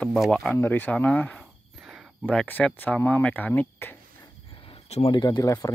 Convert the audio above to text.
Bawaan dari sana, brake set sama mekanik, cuma diganti lever.